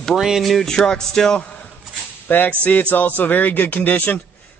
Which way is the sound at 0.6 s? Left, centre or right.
Centre.